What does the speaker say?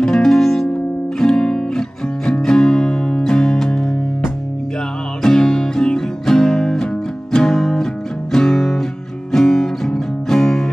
You got everything you want.